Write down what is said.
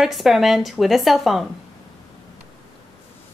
Experiment with a cell phone.